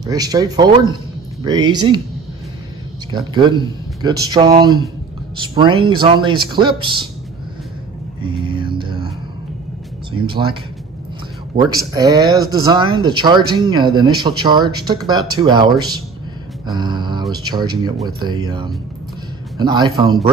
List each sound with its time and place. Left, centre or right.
0.0 s speech: centre
3.1 s speech: centre
8.2 s music: centre
10.2 s speech: centre
11.9 s speech: centre
19.5 s speech: centre